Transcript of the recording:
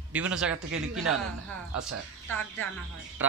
বিভিন্ন জায়গা থেকে কিনে আনেন? হ্যাঁ। আচ্ছা, ট্রাক দিয়ে আনা হয়।